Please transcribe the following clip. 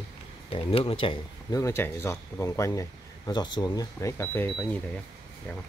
Để nước nó chảy giọt vòng quanh này, nó giọt xuống nhá. Đấy, cà phê bác nhìn thấy không? Đẹp không?